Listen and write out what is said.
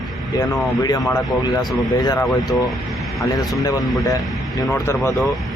ಏನು ವೀಡಿಯೋ ಮಾಡೋಕ್ಕೆ ಹೋಗಲಿಲ್ಲ, ಸ್ವಲ್ಪ ಬೇಜಾರಾಗೋಯ್ತು. ಅಲ್ಲಿಂದ ಸುಮ್ಮನೆ ಬಂದ್ಬಿಟ್ಟೆ. ನೀವು ನೋಡ್ತಾ ಇರ್ಬೋದು.